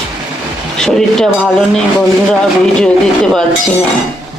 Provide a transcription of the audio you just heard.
শরীরটা ভালো নেই বন্ধুরা, ভিডিও দিতে পারছি না।